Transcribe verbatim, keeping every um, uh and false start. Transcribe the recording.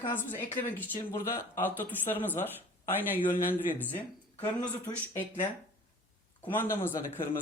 Frekansımızı eklemek için burada altta tuşlarımız var. Aynen yönlendiriyor bizi. Kırmızı tuş ekle. Kumandamızda da kırmızı.